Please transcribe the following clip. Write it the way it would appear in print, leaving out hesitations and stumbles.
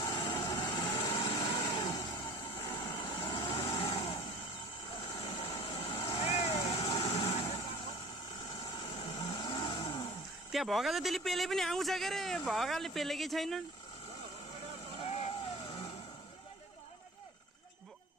त्यहाँ भगा जतिले पेले पनि आउँछ के रे, भगाले पेलेकै छैनन्।